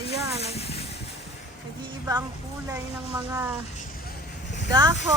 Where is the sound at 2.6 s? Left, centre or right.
Centre.